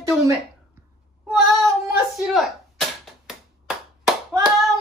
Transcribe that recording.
止め。わあ、面白い。わあ。